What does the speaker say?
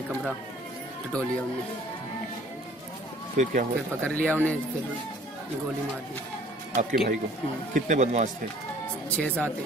कमरा टटोल लिया उन्होंने। फिर क्या हुआ? फिर पकड़ लिया उन्हें, फिर गोली मार दी। आपके भाई को? कितने बदमाश थे? 6-7।